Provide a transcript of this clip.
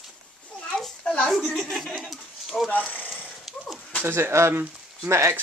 Hello. Hello. Hold up. So is it Met.